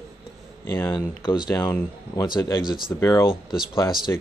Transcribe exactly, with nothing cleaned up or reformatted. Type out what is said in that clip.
and goes down. Once it exits the barrel, this plastic